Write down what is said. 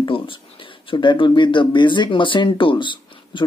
Tools. So that will be the basic machine tools. So